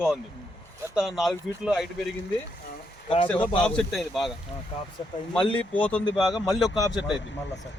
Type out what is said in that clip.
బాగుంది. ఎంత 4 ఫీట్లు హైట్ పెరిగింది. ఒక కాపు సెట్ అయింది బాగా. కాపు సెట్ అయింది. మళ్ళీ పోతుంది బాగా, మళ్ళీ ఒక కాపు సెట్ అయింది. మళ్ళీ సెట్.